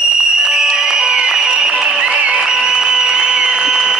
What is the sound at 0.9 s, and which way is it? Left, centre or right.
Music, centre.